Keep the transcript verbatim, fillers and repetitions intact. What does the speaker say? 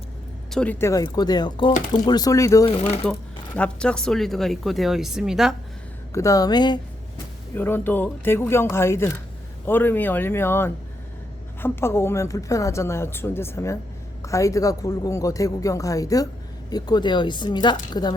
초리대가 입고되었고, 동굴 solid, 요거는 또 납작 solid가 입고되어 있습니다. 그 다음에 요런 또 대구경 가이드, 얼음이 얼면 한파가 오면 불편하잖아요. 추운 데 사면 가이드가 굵은 거 대구경 가이드 입고되어 있습니다. 그 다음에.